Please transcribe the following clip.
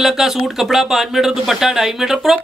का सूट, कपड़ा 5 मीटर, दुपट्टा 2.5 मीटर।